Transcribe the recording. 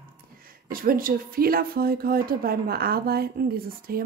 Ich wünsche viel Erfolg heute beim Bearbeiten dieses Themas.